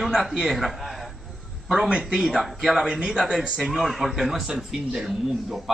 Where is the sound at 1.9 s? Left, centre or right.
Right.